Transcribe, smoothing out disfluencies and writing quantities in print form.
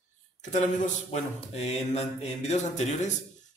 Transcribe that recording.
¿Qué tal, amigos? Bueno, en videos anteriores